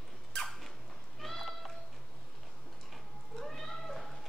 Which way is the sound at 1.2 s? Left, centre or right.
Centre.